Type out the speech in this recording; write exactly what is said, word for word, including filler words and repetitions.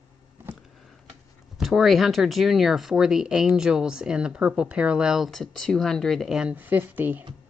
Torii Hunter Junior for the Angels in the purple parallel to two hundred and fifty.